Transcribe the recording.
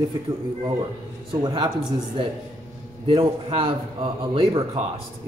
Significantly lower. So what happens is that they don't have a labor cost.